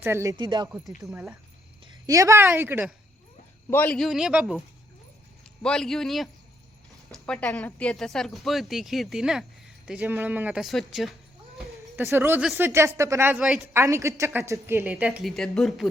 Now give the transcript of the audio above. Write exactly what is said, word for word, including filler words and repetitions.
चालले ती दाखवते तुम्हाला. ये बाळा इकडं, बॉल घेऊन ये बाबू, बॉल घेऊन ये. पटांगणात ती आता सारखं पळती खेळती ना, त्याच्यामुळं मग आता स्वच्छ, तसं रोजच स्वच्छ असतं, पण आज वाईच आणि चकाचक केले त्यातली त्यात भरपूर.